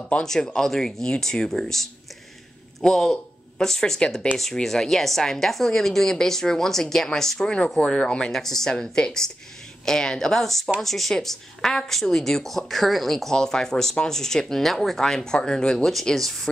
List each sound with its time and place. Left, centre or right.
0.2 s a woman's voice: centre